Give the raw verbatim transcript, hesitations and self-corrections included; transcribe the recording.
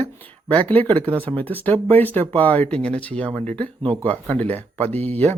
ബാക്കിലേക്ക് എടുക്കുന്ന സമയത്ത് സ്റ്റെപ്പ് ബൈ സ്റ്റെപ്പായിട്ട് ഇങ്ങനെ ചെയ്യാൻ വേണ്ടിയിട്ട് നോക്കുക. കണ്ടില്ലേ, പതിയെ.